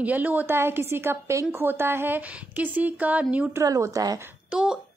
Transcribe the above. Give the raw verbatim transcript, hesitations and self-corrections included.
Yellow होता है, किसी का पिंक होता है, किसी का न्यूट्रल होता है। तो।